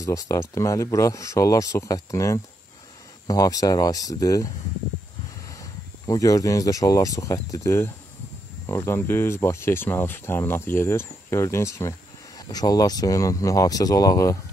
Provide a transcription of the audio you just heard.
Dostlar, deməli bura Şollar su xəttinin mühafizə ərazisidir. Bu gördüyünüz də Şollar su xəttidir. Oradan düz Bakıya içməli su təminatı gedir. Gördüyünüz kimi Şollar suyunun mühafizə zolağı.